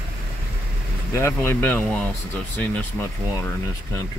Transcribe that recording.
It's definitely been a while since I've seen this much water in this country.